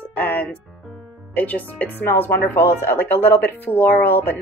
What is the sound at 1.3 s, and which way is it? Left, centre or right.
A woman's voice, left.